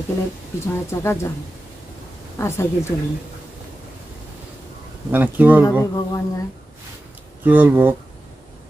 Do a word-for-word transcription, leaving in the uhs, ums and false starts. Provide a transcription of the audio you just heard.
সাইকেলের পিছনের চাকা জাম, আর সাইকেল চলে না। মানে কি বলবো, ভগবান জানে কি বলবো।